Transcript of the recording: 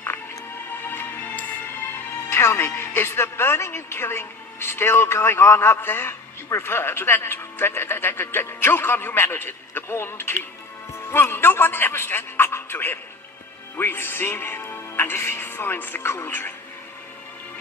Tell me, is the burning and killing still going on up there? You refer to that joke on humanity, the Horned King. Will no one ever stand up to him? We've seen him, and if he finds the cauldron,